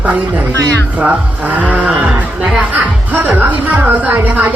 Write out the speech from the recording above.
ไปไหนดีครับ นะคะอ่ะถ้าเกิดว่ามีภาพเราใจนะคะ